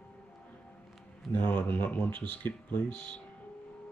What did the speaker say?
No, I do not want to skip, please.